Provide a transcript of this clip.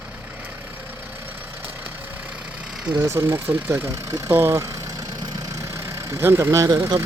ผู้ใดสนมกสนใจก็ติดต่อ ตัวแทนจำหน่ายได้นะครับ